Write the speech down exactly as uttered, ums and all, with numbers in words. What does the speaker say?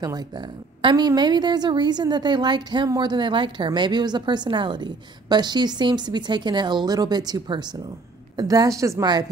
Like that. I mean, maybe there's a reason that they liked him more than they liked her. Maybe it was the personality, but she seems to be taking it a little bit too personal. That's just my opinion.